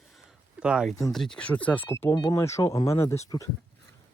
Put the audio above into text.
Так, Андрій тільки що царську пломбу знайшов, а в мене десь тут.